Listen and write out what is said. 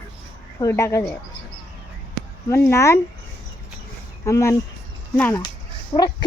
ওই ডাকা যাচ্ছে। আমার নান, আমার নানা ওরা।